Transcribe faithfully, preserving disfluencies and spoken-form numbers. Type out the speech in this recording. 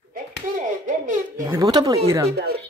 Ve které zemi je Nebo to byl Írán?